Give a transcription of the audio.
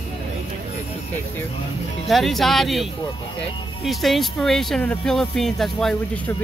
Okay, two cakes here. That is Adi. Fork, okay? He's the inspiration in the Philippines. That's why we distribute.